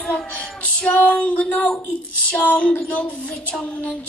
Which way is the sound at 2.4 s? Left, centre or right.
Left.